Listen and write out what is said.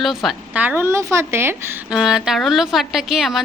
তারল্য ফাঁদটাকে আমাদের।